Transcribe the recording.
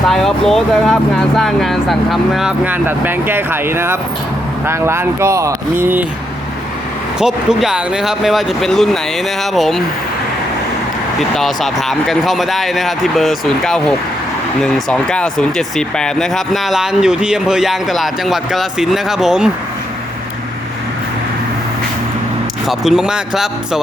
ไตล์ออฟโรดนะครับ งานสร้างงานสั่งทำนะครับ งานดัดแปลงแก้ไขนะครับ ทางร้านก็มี ครบทุกอย่างนะครับ ไม่ว่าจะเป็นรุ่นไหนนะครับผม ติดต่อสอบถามกันเข้ามาได้นะครับ ที่เบอร์ 096 129 0748 นะครับ หน้าร้านอยู่ที่อำเภอยางตลาดจังหวัดกาฬสินธุ์นะครับผม ขอบคุณมาก ๆ ครับสวัส